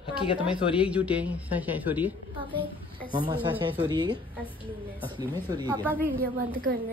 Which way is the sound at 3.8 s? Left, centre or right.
Centre.